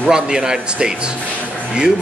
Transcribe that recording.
Run the United States. You